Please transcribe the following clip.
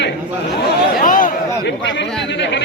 মুখ্যমন্ত্রী।